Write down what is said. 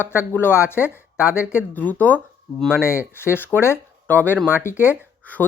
ছত্রাকগুলো আছে তাদেরকে দ্রুত শেষ করে টবের মাটিকে।